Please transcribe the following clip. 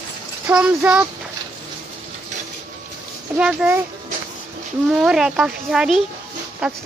Thums up. यहाँ पे मोर है काफी सारी। काफी।